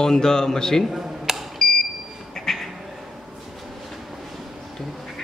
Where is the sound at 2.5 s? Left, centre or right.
Centre.